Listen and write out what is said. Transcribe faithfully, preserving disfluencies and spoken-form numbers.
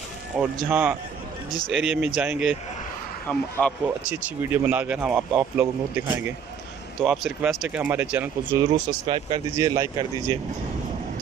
और जहाँ जिस एरिया में जाएंगे हम आपको अच्छी अच्छी वीडियो बनाकर हम आप, आप लोगों को दिखाएंगे। तो आपसे रिक्वेस्ट है कि हमारे चैनल को ज़रूर सब्सक्राइब कर दीजिए, लाइक कर दीजिए।